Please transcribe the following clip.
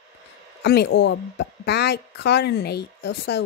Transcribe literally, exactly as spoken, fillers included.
I mean, or bicarbonate of soda.